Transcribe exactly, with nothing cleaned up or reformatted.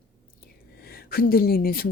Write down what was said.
흔들리는